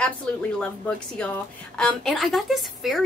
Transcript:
Absolutely love books, y'all. And I got this fairy